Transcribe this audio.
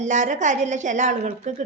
എല്ലാവരുടെ കാര്യമല്ല, ചില ആളുകൾക്ക്.